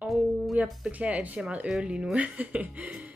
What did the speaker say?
Og jeg beklager, at jeg siger meget lige nu.